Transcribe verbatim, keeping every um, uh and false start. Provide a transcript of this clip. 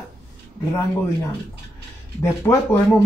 Rango dinámico. Después podemos